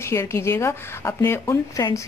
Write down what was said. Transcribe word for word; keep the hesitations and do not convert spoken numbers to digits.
Share कीजिएगा अपने उन फ्रेंड्स।